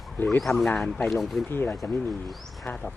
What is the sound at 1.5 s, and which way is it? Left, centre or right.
Speech, left.